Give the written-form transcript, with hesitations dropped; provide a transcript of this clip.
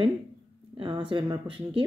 7 mark క్వశ్చన్కి.